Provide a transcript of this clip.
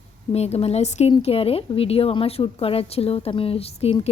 মানে স্কিন কেয়ারের ভিডিও আমার শ্যুট করার ছিল, তো আমি স্কিন।